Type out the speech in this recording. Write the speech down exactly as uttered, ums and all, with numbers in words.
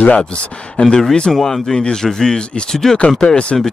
Gloves. And the reason why I'm doing these reviews is to do a comparison between